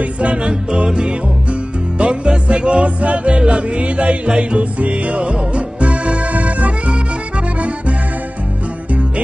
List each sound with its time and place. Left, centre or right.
0.0 s music: right